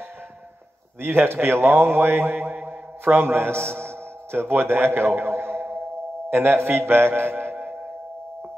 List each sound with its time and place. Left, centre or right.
1.0 s a man's voice: right
3.7 s a sound: right
6.3 s a man's voice: right